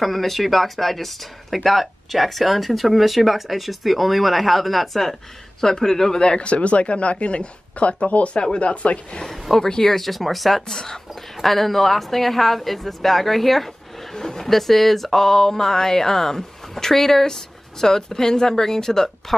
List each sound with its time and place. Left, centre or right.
0.0 s speech: centre
6.2 s speech: left
9.2 s speech: centre
9.9 s speech: centre